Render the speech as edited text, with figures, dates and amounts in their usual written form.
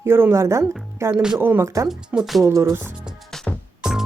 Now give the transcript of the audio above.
Yorumlardan yardımcı olmaktan mutlu oluruz.